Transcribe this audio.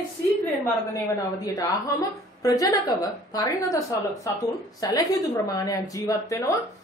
ශීඝ්‍රයෙන් වර්ධනය වන අවධියට ආවම ප්‍රජනකව පරිණත සතුන් සැලකිය යුතු ප්‍රමාණයක් ජීවත් වෙනවා.